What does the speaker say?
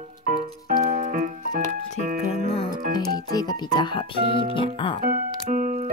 这个呢，哎，这个比较好拼一点啊。